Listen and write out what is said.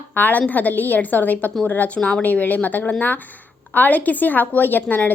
ಆಳಂದದಲ್ಲಿ 2023ರ ಚುನಾವಣೆ ವೇಳೆ ಮತಗಳನ್ನು ಅಳಕಿಸಿ ಹಾಕುವ ಯತ್ನ.